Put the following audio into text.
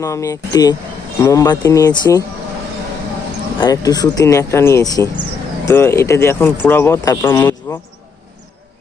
আমি একটি মোমবাতি নিয়েছি আর একটি সুতি ন্যাকড়া নিয়েছি। তো এটা দিয়ে এখন পোড়াবো, তারপর মুছবো।